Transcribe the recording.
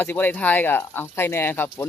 สิบ่ได้ถ่ายก็เอาไคแน่ครับฝน